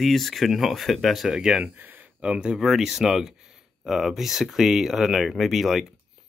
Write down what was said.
These could not fit better again. They're really snug. Basically, I don't know, maybe like